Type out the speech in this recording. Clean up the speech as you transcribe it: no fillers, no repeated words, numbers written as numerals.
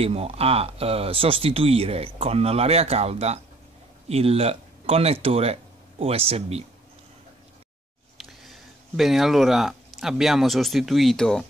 A sostituire con l'aria calda il connettore USB. Bene, allora abbiamo sostituito.